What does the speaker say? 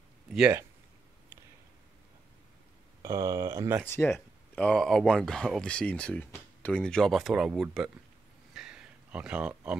Yeah. And that's, yeah. I won't go obviously into doing the job. I thought I would, but I can't.